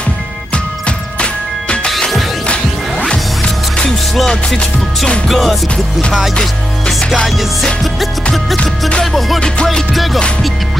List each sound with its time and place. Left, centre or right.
0.8 s music: centre
1.9 s music: centre
3.1 s music: centre
5.3 s music: centre